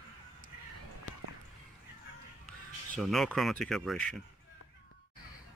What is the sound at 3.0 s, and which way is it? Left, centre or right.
Speech, centre.